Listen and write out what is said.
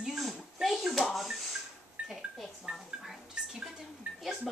You. Thank you, Bob. Okay. Thanks, Bob. All right, just keep it down. Yes, Bob.